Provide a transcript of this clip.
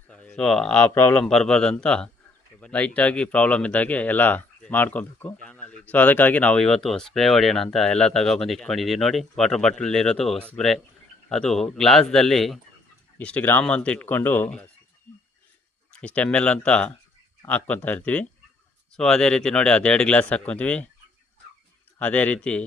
So ಆ problem ಬರಬಾರ್ದಂತ ಲೈಟಾಗಿ problem ಇದ್ದಾಗೆ ಎಲ್ಲ ಮಾಡ್ಕೊಬೇಕು. ಸೊ ಅದಕ್ಕಾಗಿ ನಾವು ಇವತ್ತು ಸ್ಪ್ರೇ ಹೊಡೆಯೋಣ ಅಂತ ಎಲ್ಲ ತಗೊಬಂದು ಇಟ್ಕೊಂಡಿದ್ದೀವಿ. ನೋಡಿ, ವಾಟರ್ ಬಾಟ್ಲಲ್ಲಿರೋದು ಸ್ಪ್ರೇ. ಅದು ಗ್ಲಾಸ್ದಲ್ಲಿ ಇಷ್ಟು ಗ್ರಾಮ್ ಅಂತ ಇಟ್ಕೊಂಡು ಇಷ್ಟು ml ಅಂತ ಹಾಕ್ಕೊತಾ ಇರ್ತೀವಿ. ಸೊ ಅದೇ ರೀತಿ ನೋಡಿ, ಅದೆರಡು ಗ್ಲಾಸ್ ಹಾಕ್ಕೊತೀವಿ. ಅದೇ ರೀತಿ.